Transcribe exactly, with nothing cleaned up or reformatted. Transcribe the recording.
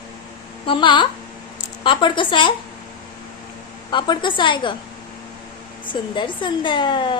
Mamma, पापड कसं आहे? पापड कसं आहे ग? सुंदर सुंदर.